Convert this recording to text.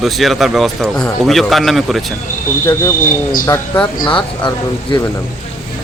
দোষী যারা তার ব্যবস্থা হোক। হ্যাঁ, অভিযোগ কার নামে করেছেন? অভিযোগে ডাক্তার, নার্স আর জিএমের নামে।